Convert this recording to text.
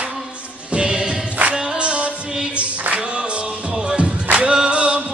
Hesitate no more, no.